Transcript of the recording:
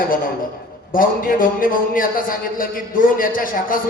बनवलं. भाऊंनी, ढोमणे भाऊंनी आता सांगितलं की दोन याच्या शाखा.